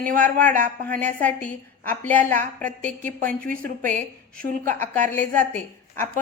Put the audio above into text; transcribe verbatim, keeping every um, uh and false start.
शनिवारवाडा पाहण्यासाठी आपल्याला प्रत्येकी पंचवीस रुपये शुल्क आकारले जाते. आपण.